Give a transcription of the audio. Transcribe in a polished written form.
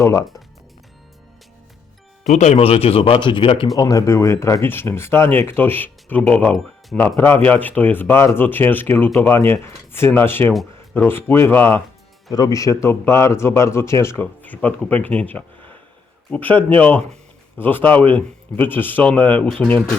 Lat. Tutaj możecie zobaczyć, w jakim one były tragicznym stanie. Ktoś próbował naprawiać. To jest bardzo ciężkie lutowanie. Cyna się rozpływa. Robi się to bardzo, bardzo ciężko w przypadku pęknięcia. Uprzednio zostały wyczyszczone, usunięty.